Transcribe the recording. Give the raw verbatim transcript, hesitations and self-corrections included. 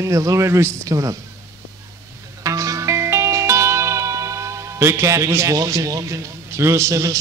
The Little Red Rooster's coming up. A cat was walking through a cemetery.